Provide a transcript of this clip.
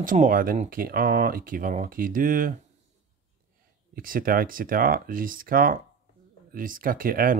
ثم غادا Q1 équivalent Q2 et cetera et cetera jusqu'à Qn.